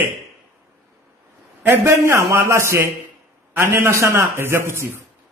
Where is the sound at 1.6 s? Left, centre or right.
Right.